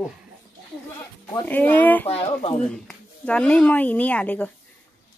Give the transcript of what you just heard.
ए झन्नै म हिँडिहालेको।